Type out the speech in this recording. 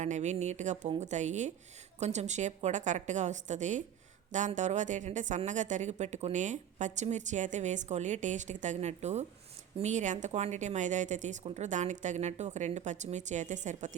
అనేవి నీట్గా పొంగుతాయి, కొంచెం షేప్ కూడా కరెక్ట్గా వస్తుంది. దాని తర్వాత ఏంటంటే సన్నగా తరిగి పెట్టుకునే పచ్చిమిర్చి అయితే వేసుకోవాలి టేస్ట్కి తగినట్టు. మీరు ఎంత క్వాంటిటీ మైదా అయితే తీసుకుంటారో దానికి తగినట్టు ఒక 2 పచ్చిమిర్చి అయితే సరిపోతాయి.